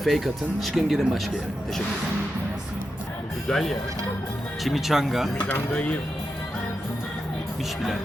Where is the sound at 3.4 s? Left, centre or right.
Centre.